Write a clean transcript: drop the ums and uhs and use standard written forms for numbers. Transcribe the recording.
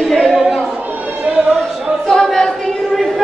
Today, oh God. So I'm asking you to